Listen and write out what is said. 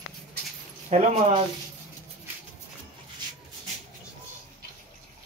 Hello Mahaz.